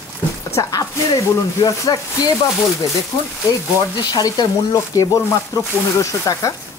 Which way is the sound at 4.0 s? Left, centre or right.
Left.